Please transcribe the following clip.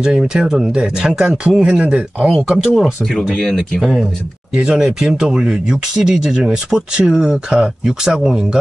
매니저님이 태워줬는데 잠깐 붕 했는데 어우, 깜짝 놀랐어요. 뒤로 밀리는 느낌. 네. 예전에 BMW 6 시리즈 중에 스포츠카 640인가?